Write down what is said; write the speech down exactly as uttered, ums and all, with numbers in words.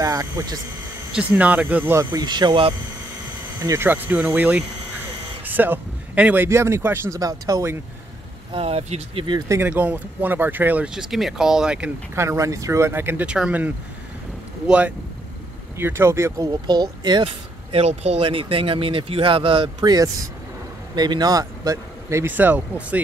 Back, which is just not a good look when you show up and your truck's doing a wheelie. So anyway, if you have any questions about towing, uh, if you, if you're thinking of going with one of our trailers, just give me a call and I can kind of run you through it, and I can determine what your tow vehicle will pull, if it'll pull anything. I mean, if you have a Prius, maybe not, but maybe so. We'll see.